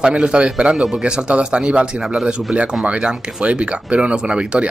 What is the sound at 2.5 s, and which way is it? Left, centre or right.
Speech, right.